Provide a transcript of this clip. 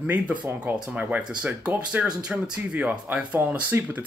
Made the phone call to my wife to say, go upstairs and turn the TV off. I've fallen asleep with the